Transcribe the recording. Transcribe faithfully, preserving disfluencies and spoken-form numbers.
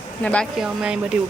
ને બાકી અમે અહીં બધી.